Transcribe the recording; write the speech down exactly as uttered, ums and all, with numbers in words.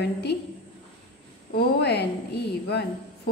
Twenty O N E one.